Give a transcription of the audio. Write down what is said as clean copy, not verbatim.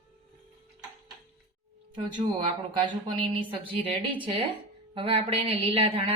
તો જુઓ, આપણું કાજુ પનીરની સબ્જી રેડી છે. હવે આપણે એને લીલા ધાણા.